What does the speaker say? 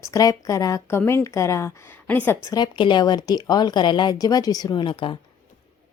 Subscribe करा, comment करा आणि सबस्क्राईब केल्यावरती ऑल करायला अजिबात विसरू नका.